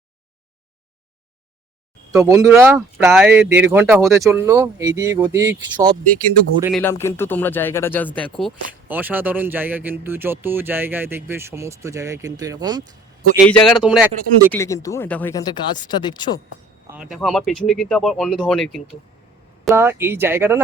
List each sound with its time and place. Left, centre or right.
2.1 s speech: centre
3.4 s speech: right
3.7 s speech: centre
6.6 s speech: centre
6.8 s speech: centre
13.3 s speech: centre
14.5 s speech: centre
16.8 s speech: centre
19.6 s speech: centre